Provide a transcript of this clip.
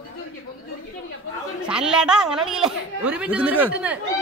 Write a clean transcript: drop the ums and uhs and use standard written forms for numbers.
സല്ലേട്ടാ അങ്ങനെ അടിക്കില്ലേ? ഒരു മിനിറ്റ്, ഒരു മിനിറ്റ്.